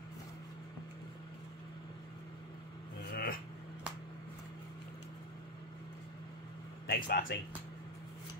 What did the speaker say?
Thanks, Foxy.